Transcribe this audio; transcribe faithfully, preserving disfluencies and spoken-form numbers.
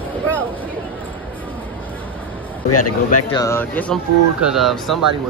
Bro. We had to go back to uh, get some food because uh, somebody was.